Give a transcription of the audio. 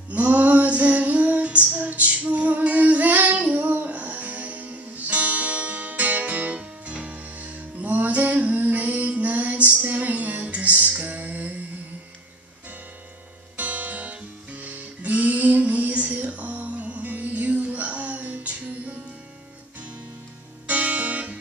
More than your touch, more than your eyes, more than late night staring at the sky. Beneath it all, you are truth.